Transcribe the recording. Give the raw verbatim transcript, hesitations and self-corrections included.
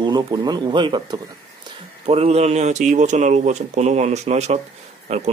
ও পরিমাণ উভয়ই পার্থক্য থাকে। পরের উদাহরণ নেওয়া হয়েছে ই বচন আর ও বচন, কোনো মানুষ নয় সৎ আর কোনো।